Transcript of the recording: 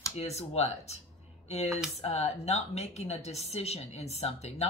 is what? Is not making a decision in something, not